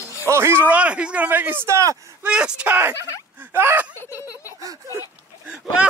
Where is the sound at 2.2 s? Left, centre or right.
Centre.